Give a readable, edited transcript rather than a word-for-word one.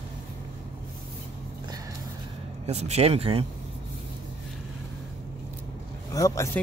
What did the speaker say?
Got some shaving cream. Well, I think.